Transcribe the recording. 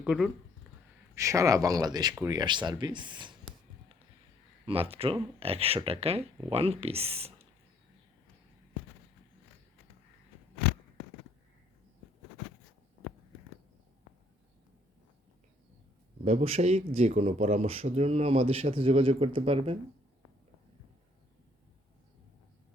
করুন। সারা Bangladesh courier service, মাত্র 100 টাকায় ওয়ান পিস। ব্যবসায়িক যে কোনো পরামর্শের জন্য আমাদের সাথে যোগাযোগ করতে পারবেন।